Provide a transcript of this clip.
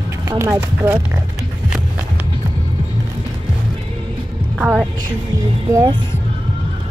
On my book. I'll let you read this.